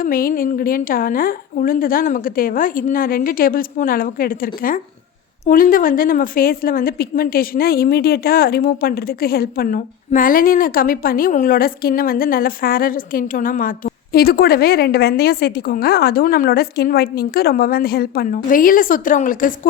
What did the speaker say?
Main இன்க்ரீடியண்ட்டான உளுந்து தான் நமக்கு தேவை. இது நான் 2 டேபிள் ஸ்பூன் அளவுக்கு எடுத்திருக்கேன். உளுந்து வந்து நம்ம ஃபேஸில் வந்து பிக்மெண்டேஷனை இமீடியட்டாக ரிமூவ் பண்ணுறதுக்கு ஹெல்ப் பண்ணும். மெலனினை கம்மி பண்ணி உங்களோட ஸ்கின்னை வந்து நல்லா ஃபேரர் ஸ்கின் டோனாக மாற்றும். இது கூடவே 2 வெந்தயம் சேர்த்திக்கோங்க. அதுவும் நம்மளோட ஸ்கின் ஒயிட்னிங்க்கு ரொம்பவே வந்து ஹெல்ப் பண்ணும். வெயிலில் சுற்றுறவங்களுக்கு, ஸ்கூல்